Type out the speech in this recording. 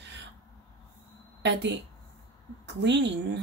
At the gleaning